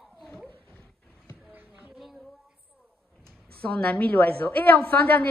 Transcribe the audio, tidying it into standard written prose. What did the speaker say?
Son ami l'oiseau. Et enfin, dernier.